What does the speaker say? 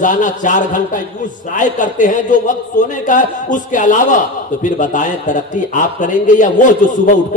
रोजाना 4 घंटा यूं ज़ाय करते हैं जो वक्त सोने का है उसके अलावा, तो फिर बताएं तरक्की आप करेंगे या वो जो सुबह उठकर।